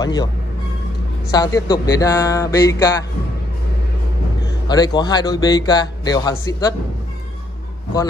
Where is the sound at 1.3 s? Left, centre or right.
Centre.